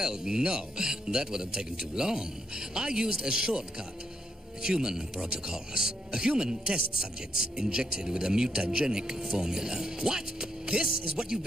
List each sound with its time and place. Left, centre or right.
0.0 s speech: right